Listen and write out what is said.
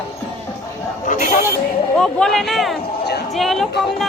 ও বলে না যে হলো কম দাম।